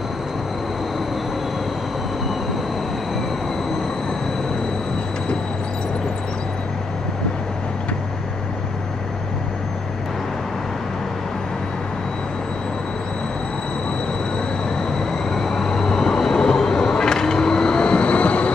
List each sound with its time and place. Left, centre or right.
15.0 s vehicle: centre; by 18.5 s left